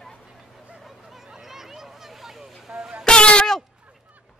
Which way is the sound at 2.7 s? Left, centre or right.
Centre.